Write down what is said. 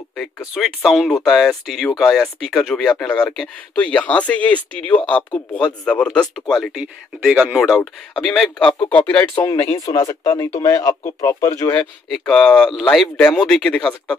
एक sweet sound होता है स्टीरियो का या स्पीकर जो भी आपने लगा रखे हैं, तो यहाँ से ये स्टीरियो आपको बहुत ज़बरदस्त क्वालिटी देगा, नो डाउट। अभी मैं आपको कॉपीराइट सॉन्ग नहीं सुना सकता, नहीं तो मैं आपको प्रॉपर जो है एक लाइव डेमो दे के दिखा सकता।